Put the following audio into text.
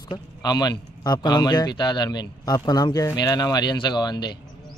अमन। अमन आपका नाम क्या है? पिता धर्मेन। आपका नाम क्या है? मेरा नाम आर्यन गवांदे।